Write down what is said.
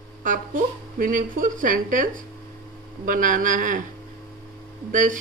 आपको meaningful sentence बनाना है। The